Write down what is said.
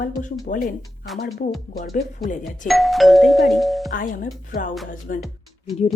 Basu বলেন, আমার বুক গর্বে ফুলে যাচ্ছে, বলতেই পারি I am a proud husband. ভিডিওটি।